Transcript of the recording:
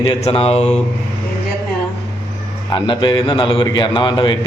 చేస్తున్నావు? ఏం చేయాలి నేను? అన్న పేరు నలుగురికి అన్నం వంట పెట్టి.